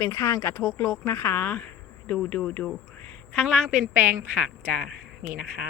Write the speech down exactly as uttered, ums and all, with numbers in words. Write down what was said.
เป็นข้างกระทกลกนะคะ ดูดูดู ข้างล่างเป็นแปลงผักจ้ะนี่นะคะ